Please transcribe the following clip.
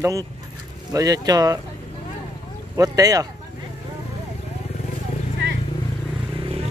Đông bây giờ cho quốc tế à.